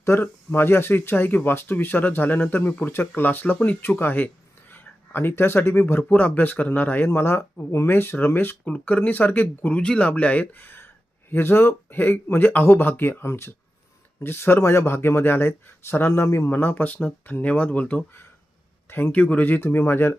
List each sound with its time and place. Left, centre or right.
0.0 s speech: left
8.6 s speech: left
16.5 s speech: left